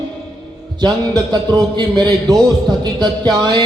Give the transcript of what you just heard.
चंद कतरों की मेरे दोस्त हकीकत क्या है।